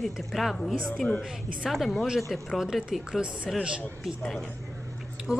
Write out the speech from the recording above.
Vidite pravu istinu i sada možete prodreti kroz srž pitanja. Ovo